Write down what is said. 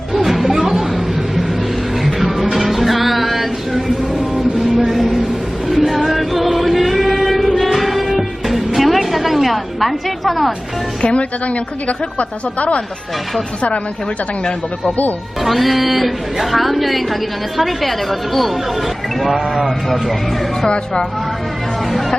유명하잖아요. 짠. 괴물짜장면 17,000원. 괴물짜장면 크기가 클 것 같아서 따로 앉았어요. 저 두 사람은 괴물짜장면을 먹을 거고 저는 다음 여행 가기 전에 살을 빼야 돼가지고. 와, 좋아 좋아. 좋아 좋아.